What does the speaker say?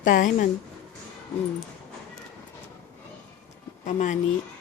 ตาให้มัน ประมาณนี้